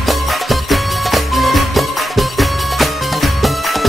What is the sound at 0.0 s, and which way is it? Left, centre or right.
Music, centre.